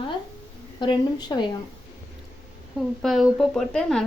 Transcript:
ஒரு 2 நிமிஷம் வேகணும். உப்பு போட்டு நல்லா.